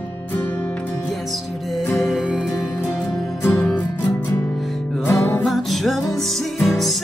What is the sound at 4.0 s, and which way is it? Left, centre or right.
Music, left.